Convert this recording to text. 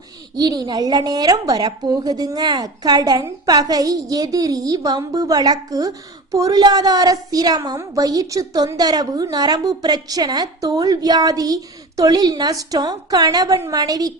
இனி நல்ல நேரம் வரப்போகுதுங்க. கடன், பகை, எதிரி, வம்பு வழக்கு, பொருளாதார சிரமம், வயிற்று தொந்தரவு, நரம்பு பிரச்சனை, தோல் வியாதி, தொழில் நஷ்டம், கணவன் மனைவி.